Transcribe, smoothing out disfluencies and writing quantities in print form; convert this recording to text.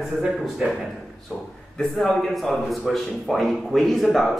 This is a two-step method. So this is how you can solve this question. For any queries or doubts,